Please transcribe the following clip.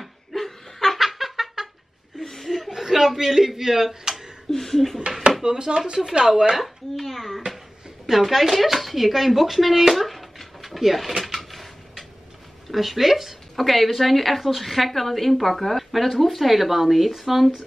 Grapje, liefje. Mama is altijd zo flauw, hè? Ja. Nou, kijk eens. Hier kan je een box meenemen. Hier. Alsjeblieft. Oké, we zijn nu echt als gek aan het inpakken. Maar dat hoeft helemaal niet, want